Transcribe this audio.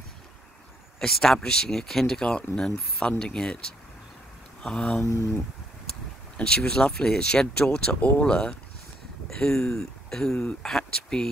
Establishing a kindergarten and funding it. And she was lovely. She had a daughter, Orla, who had to be